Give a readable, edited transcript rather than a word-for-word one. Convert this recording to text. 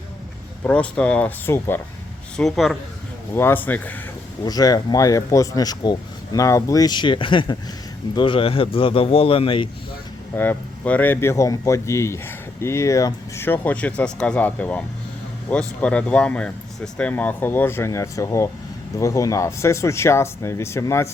Просто супер. Супер. Власник вже має посмішку на обличчі, дуже задоволений перебігом подій. І що хочеться сказати вам. Ось перед вами система охолодження цього двигуна. Все сучасне, 18.